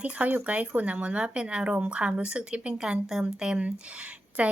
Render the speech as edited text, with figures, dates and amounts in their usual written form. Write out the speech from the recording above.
ที่เขาอยู่ใกล้คุณน่ะมนว่าเป็นอารมณ์ความรู้สึกที่เป็นการเติมเต็ม ใจ